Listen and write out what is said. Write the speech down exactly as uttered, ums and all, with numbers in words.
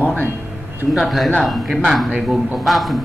Này, chúng ta thấy là cái mảng này gồm có ba phần.